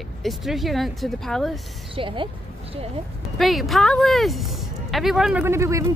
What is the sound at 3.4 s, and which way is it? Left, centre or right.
Speech, centre.